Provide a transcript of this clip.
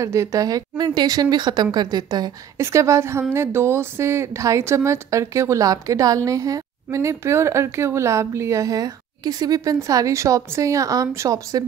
कर देता है, पिगमेंटेशन भी ख़त्म कर देता है। इसके बाद हमने 2 से 2.5 चम्मच अर्के गुलाब के डालने हैं। मैंने प्योर अर्के गुलाब लिया है, किसी भी पंसारी शॉप से या आम शॉप से।